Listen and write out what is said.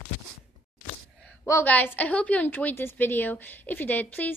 Well guys, I hope you enjoyed this video. If you did, please